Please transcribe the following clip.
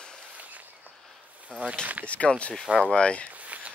It's gone too far away.